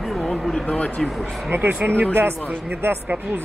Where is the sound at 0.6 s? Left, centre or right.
Left.